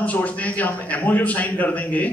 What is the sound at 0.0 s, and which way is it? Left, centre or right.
A man's voice, centre.